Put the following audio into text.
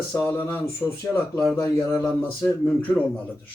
Sağlanan sosyal haklardan yararlanması mümkün olmalıdır.